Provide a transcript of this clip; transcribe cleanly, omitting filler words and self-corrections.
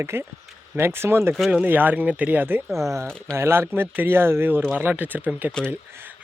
இருக்குது. மேக்ஸிமம் இந்த கோயில் வந்து யாருக்குமே தெரியாது. நான் எல்லாருக்குமே தெரியாது ஒரு வரலாற்று சிறப்புமிக்க கோயில்.